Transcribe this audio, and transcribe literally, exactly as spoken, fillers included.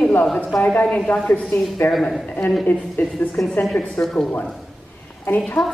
Love. It's by a guy named Doctor Steve Behrman, and it's, it's this concentric circle one. And he talks